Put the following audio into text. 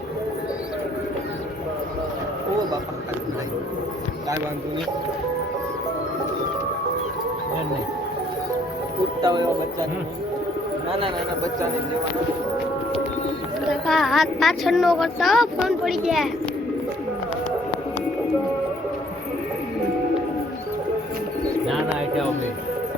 ઓ બાપા, કાંઈ વાંધો નહીં. નહીં. ઉઠતા હોય એવા બચ્ચાને, નાના નાના બચ્ચાને જ લેવાના. કાકા, હાથ પાછળ નો કરતા હો, ફોન પડી જાય. ના ના, એટલે બે.